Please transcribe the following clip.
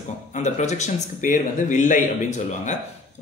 இருக்கும். அந்த ப்ரொஜெக்ஷன்ஸ்க்கு பேர் வந்து வில்லை அப்படின்னு சொல்லுவாங்க.